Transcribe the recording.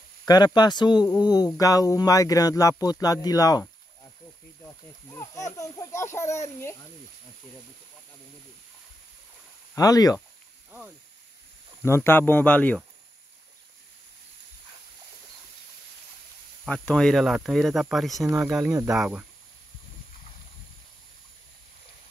O cara passou o mais grande lá pro outro lado de lá, ó. Ali, ó. Não tá bomba ali, ó. A tonheira lá, a tonheira tá parecendo uma galinha d'água.